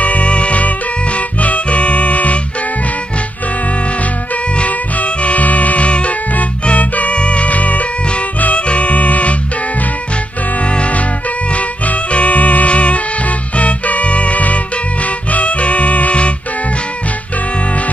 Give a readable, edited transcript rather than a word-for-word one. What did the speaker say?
(no speech)